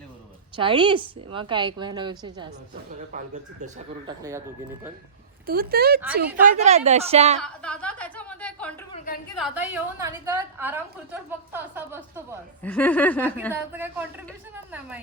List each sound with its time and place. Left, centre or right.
0.5 s a woman's voice: centre
5.5 s a woman's voice: right
7.3 s a woman's voice: centre
12.6 s a woman's voice: centre